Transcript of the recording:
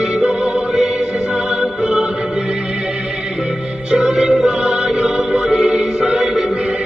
이 세상 떠날 때 주님과 영원히 살겠네.